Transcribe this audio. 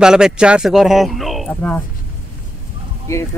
बालों पे 4 स्कोर है अपना।